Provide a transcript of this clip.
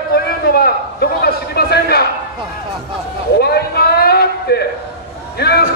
というのはどこか知りませんが、怖いなーっていう。